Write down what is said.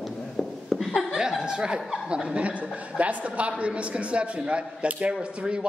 Yeah, that's right. On the mantle. That's the popular misconception, right? That there were three